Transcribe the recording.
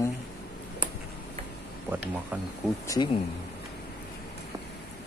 Buat makan kucing.